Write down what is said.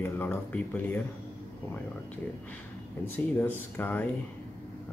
A lot of people here. Oh my god, you can see the sky.